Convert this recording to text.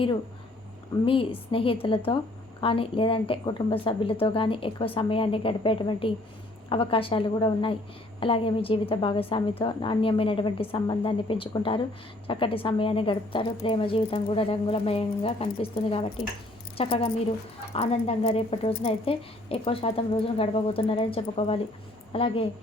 మీరు మీ స్నేహితులతో కానీ లేదంటే కుటుంబ సభ్యులతో కానీ ఎక్కువ సమయాన్ని గడిపేటువంటి అవకాశాలు కూడా ఉన్నాయి. అలాగే మీ జీవిత భాగస్వామితో నాణ్యమైనటువంటి సంబంధాన్ని పెంచుకుంటారు. చక్కటి సమయాన్ని గడుపుతారు. ప్రేమ జీవితం కూడా రంగులమయంగా కనిపిస్తుంది కాబట్టి చక్కగా మీరు ఆనందంగా రేపటి రోజున అయితే ఎక్కువ శాతం రోజును గడపబోతున్నారని చెప్పుకోవాలి. అలాగే.